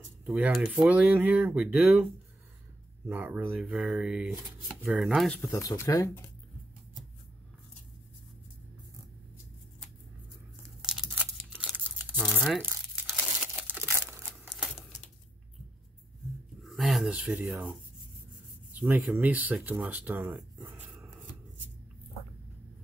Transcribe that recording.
Do we have any foiling in here? We do. Not really very, very nice, but that's okay. All right. Man, this video is making me sick to my stomach.